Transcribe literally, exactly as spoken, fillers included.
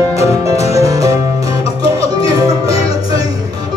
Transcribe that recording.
I've got a different ability.